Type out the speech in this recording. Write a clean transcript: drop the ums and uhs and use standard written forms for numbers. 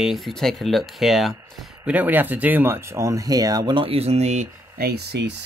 If you take a look here, we don't really have to do much on here. We're not using the ACC.